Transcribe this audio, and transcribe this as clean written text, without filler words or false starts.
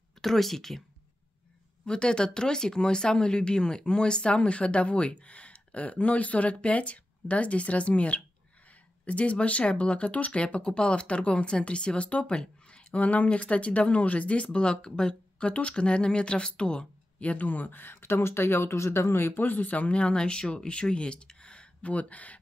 Тросики. Вот этот тросик мой самый любимый, мой самый ходовой. 0,45, да, здесь размер. Здесь большая была катушка, я покупала в торговом центре Севастополь. Она у меня, кстати, давно уже. Здесь была катушка, наверное, метров 100, я думаю. Потому что я вот уже давно ей пользуюсь, а у меня она еще есть. Вот.